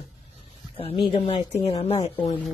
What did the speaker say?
'Cause mi do my thing inna my own.